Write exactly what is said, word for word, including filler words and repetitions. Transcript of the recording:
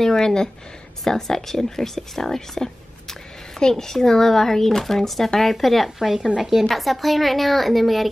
They were in the sale section for six dollars, so I think she's gonna love all her unicorn stuff. I already put it up before they come back in. Outside playing right now, and then we gotta